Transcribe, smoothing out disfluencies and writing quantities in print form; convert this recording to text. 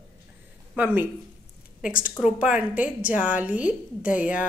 Mummy. Next కృప అంటే జాలి, దయ.